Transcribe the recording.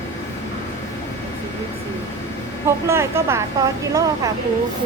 600 กว่าบาทต่อกิโลค่ะ ปู